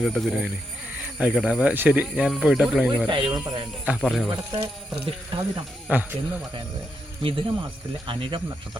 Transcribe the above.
കേട്ടോ തിരുമേനി. ആയിക്കോട്ടെ, അപ്പോൾ ശരി, ഞാൻ പോയിട്ട് എപ്പോഴെങ്കിലും വരാം. കാര്യങ്ങൾ പറയണ്ടേ? ആ, പറഞ്ഞോളൂ. ഇവിടുത്തെ പ്രതിഷ്ഠാദിനം എന്ന് പറയുന്നത് മിഥുന മാസത്തിലെ അനിഴം നക്ഷത്രം.